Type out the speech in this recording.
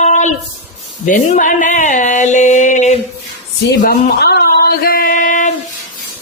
வெண்மணலே சிவம் ஆக.